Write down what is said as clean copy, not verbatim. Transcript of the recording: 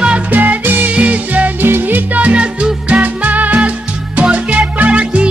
Voz que dice, niñito, no sufras más, porque para ti.